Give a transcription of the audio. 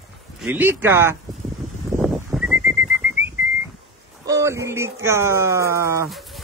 Lilica. Oh, Lilica.